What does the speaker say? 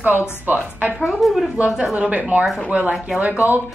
Gold spots. I probably would have loved it a little bit more if it were like yellow gold.